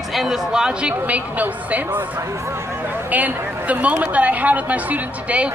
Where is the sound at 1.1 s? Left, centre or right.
Right.